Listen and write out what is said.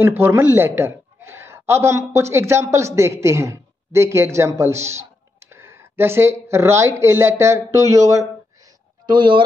Informal letter. अब हम कुछ एग्जाम्पल्स देखते हैं। देखिए एग्जाम्पल्स, जैसे write a letter to your